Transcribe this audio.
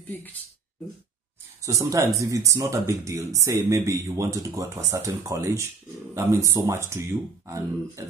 Picked. So sometimes if it's not a big deal, say maybe you wanted to go to a certain college, that means so much to you, and